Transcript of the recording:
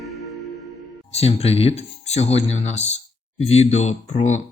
Всім привіт! Сьогодні у нас відео про